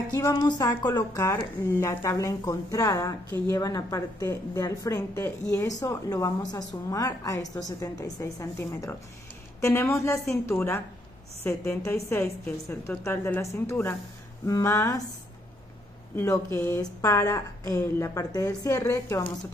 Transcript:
Aquí vamos a colocar la tabla encontrada que lleva en la parte de al frente y eso lo vamos a sumar a estos 76 centímetros. Tenemos la cintura 76, que es el total de la cintura, más lo que es para la parte del cierre, que vamos a